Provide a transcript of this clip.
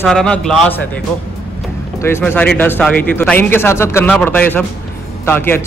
सारा ना ग्लास है देखो, तो इसमें सारी डस्ट आ गई थी, तो टाइम के साथ साथ करना पड़ता है ये सब ताकि।